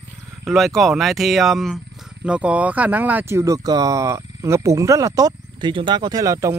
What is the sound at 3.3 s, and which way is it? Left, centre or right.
Speech, right.